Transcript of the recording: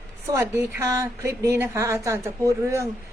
สวัสดีค่ะ คลิปนี้นะคะ อาจารย์จะพูดเรื่อง